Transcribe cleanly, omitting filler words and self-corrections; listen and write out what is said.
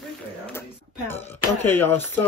Okay, y'all, so.